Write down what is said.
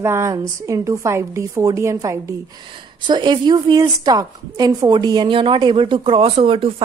Advance into 5D, 4D and 5D. So if you feel stuck in 4D and you're not able to cross over to